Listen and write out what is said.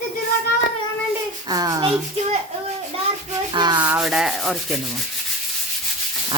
ആ. ആ, അവിടെ ഉറക്കുന്നു.